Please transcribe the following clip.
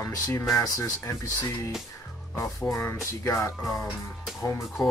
Machine Masters, MPC forums. You got Home.